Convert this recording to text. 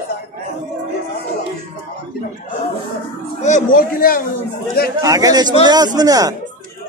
Mol kelyapti. Aka, nechi pul deyapsiz buni?